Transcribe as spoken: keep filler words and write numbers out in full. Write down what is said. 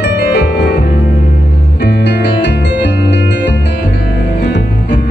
(no speech)